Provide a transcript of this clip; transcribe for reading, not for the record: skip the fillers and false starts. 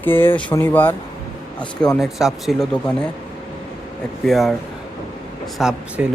আজকে শনিবার, আজকে অনেক চাপ ছিল দোকানে। এক pair sub sell.